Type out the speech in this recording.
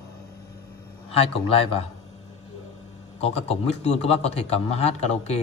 Hai cổng line vào. Có cả cổng mic luôn, các bác có thể cắm hát karaoke.